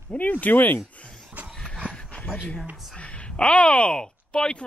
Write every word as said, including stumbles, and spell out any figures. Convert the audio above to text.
What are you doing? Wedgie house. Oh, bike.